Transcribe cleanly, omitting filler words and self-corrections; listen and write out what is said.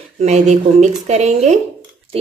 मैदे को मिक्स करेंगे। तो।